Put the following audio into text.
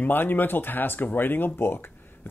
Monumental task of writing a book.